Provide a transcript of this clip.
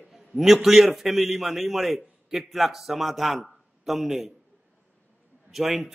Nuclear ફેમિલીમાં નહીં મળે. કેટલાક સમાધાન તમને જોઈન્ટ.